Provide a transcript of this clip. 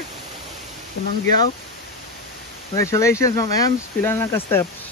Sa Manguiao. Congratulations, Ma'am Ems. Pila na lang ka step?